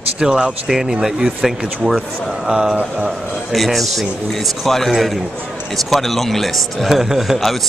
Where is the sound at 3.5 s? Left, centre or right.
Centre.